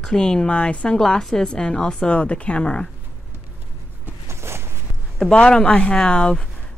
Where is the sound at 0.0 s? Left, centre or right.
Centre.